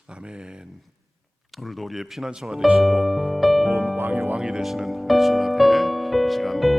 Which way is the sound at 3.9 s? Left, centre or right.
Right.